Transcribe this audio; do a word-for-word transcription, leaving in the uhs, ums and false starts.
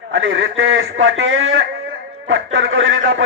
आणि रितेश पाटील पट्टण कोडोलीचा.